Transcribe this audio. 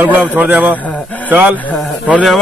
चल बुढ़ा, छोड़ दे अब, चल छोड़ दे अब।